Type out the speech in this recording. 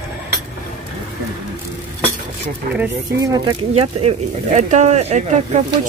Красиво так. Это капучино.